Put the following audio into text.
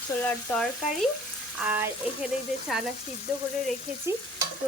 ছোলার তরকারি, আর এখানে যে চানা সিদ্ধ করে রেখেছি। তো।